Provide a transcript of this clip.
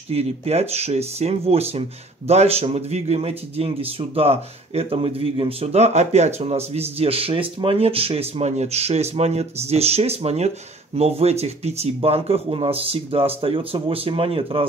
4, 5, 6, 7, 8. Дальше мы двигаем эти деньги сюда. Это мы двигаем сюда. Опять у нас везде 6 монет, 6 монет, 6 монет. Здесь 6 монет. Но в этих 5 банках у нас всегда остается 8 монет. Раз,